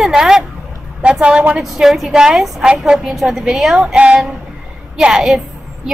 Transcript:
Than that, that's all I wanted to share with you guys. I hope you enjoyed the video, and yeah, if you